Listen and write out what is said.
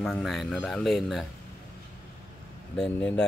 Măng này nó đã lên này, lên đến đây.